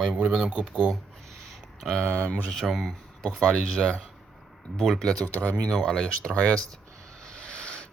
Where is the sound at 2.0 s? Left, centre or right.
Right.